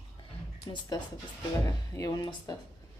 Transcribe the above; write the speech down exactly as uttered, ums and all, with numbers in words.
मस्त असं दिसते बघा येऊन मस्त.